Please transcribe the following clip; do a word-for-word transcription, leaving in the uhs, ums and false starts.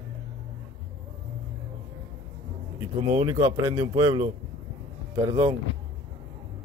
Y como único aprende un pueblo, perdón.